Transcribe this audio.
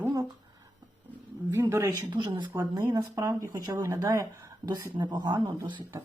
Він, до речі, дуже нескладний насправді, хоча виглядає досить непогано, досить так.